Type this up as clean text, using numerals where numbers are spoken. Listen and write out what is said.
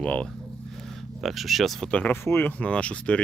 Так що зараз фотографую на нашу сторінку.